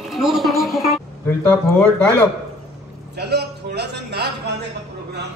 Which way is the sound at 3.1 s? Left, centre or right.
Right.